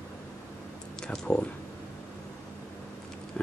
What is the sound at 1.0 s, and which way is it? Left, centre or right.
Speech, centre.